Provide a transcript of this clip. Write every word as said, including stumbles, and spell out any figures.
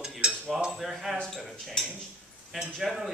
Years. Well, there has been a change, and generally